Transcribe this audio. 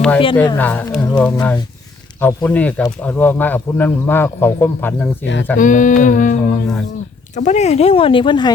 ไม่เป็นหน้าเออว่าไง เอาผู้นี้กับเอาว่าไงเอาผู้นั้นมาขอความผันจังซี่จังซั่นเออว่าไง ก็บ่ได้ได้งวดนี้เพิ่นให้